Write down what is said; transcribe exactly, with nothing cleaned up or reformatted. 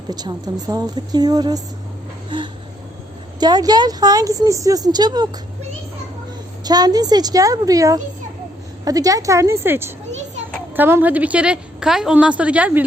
Ve çantamızı aldık, gidiyoruz. Gel gel, hangisini istiyorsun çabuk. Kendin seç, gel buraya. Hadi gel, kendin seç. Tamam hadi bir kere kay, ondan sonra gel.